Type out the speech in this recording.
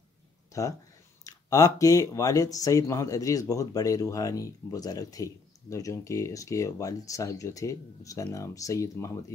था। आपके वालिद सैयद मोहम्मद इदरीस बहुत बड़े रूहानी बुज़ुर्ग थे। तो जो उनके इसके वालिद साहब जो थे उसका नाम सैयद मोहम्मद।